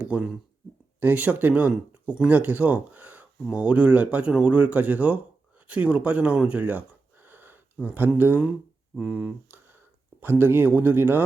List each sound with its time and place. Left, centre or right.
0.0 s speech: centre
10.2 s speech: right